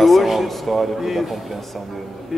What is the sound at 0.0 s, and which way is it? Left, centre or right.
A man's voice, centre.